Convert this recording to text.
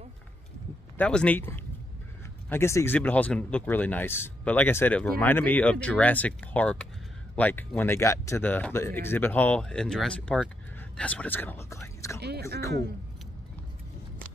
That was neat. I guess the exhibit hall is going to look really nice. But like I said, it reminded me of Jurassic Park. Like when they got to the exhibit hall in Jurassic Park, that's what it's going to look like. It's going to look really cool.